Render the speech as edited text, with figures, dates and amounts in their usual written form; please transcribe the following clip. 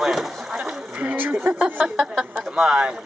Come on.